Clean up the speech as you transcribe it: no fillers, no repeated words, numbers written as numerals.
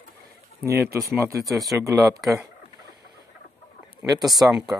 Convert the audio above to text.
Нету, смотрите, все гладко. Это самка.